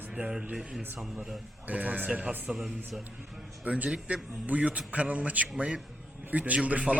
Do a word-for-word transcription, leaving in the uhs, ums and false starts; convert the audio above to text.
Değerli insanlara, potansiyel hastalarınıza? Öncelikle bu YouTube kanalına çıkmayı üç yıldır falan.